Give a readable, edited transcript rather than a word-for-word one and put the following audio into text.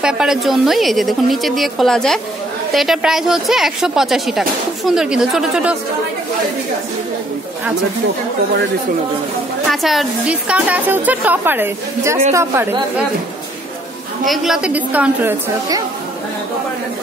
পেপারের জন্যই। এই যে দেখুন নিচে দিয়ে খোলা যায়। তো এটার প্রাইস হচ্ছে 185 টাকা। খুব সুন্দর কিন্তু, ছোট ছোট। আচ্ছা আচ্ছা, ডিসকাউন্ট আছে হচ্ছে টপারে, জাস্ট টপারে, এই যে এগুলাতে ডিসকাউন্ট রয়েছে। ওকে।